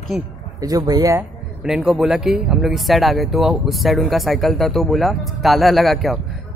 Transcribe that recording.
कि ये जो भैया है, मैंने इनको बोला कि हम लोग इस साइड आ गए, तो उस साइड उनका साइकिल था, तो बोला ताला लगा के आओ।